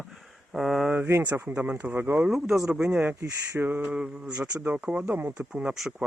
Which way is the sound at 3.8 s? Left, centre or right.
Centre.